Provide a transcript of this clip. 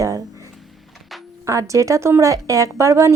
আর যেটা তোমরা একবার বানিয়ে।